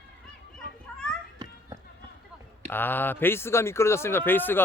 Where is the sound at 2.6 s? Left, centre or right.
Centre.